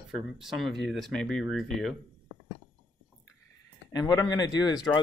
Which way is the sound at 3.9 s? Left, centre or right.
Centre.